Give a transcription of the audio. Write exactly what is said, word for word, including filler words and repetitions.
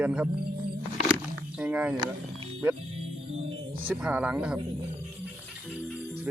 ยนครับ ง่ายๆนี่แหละเบ็ด สิบห้าหลังนะครับ